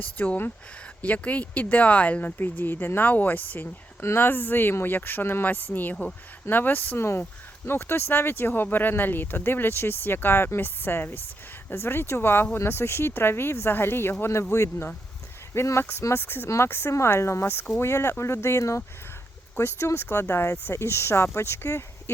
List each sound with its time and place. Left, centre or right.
0.0 s speech: left